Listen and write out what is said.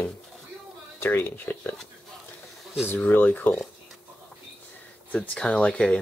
Dirty and shit, but this is really cool. It's kind of like a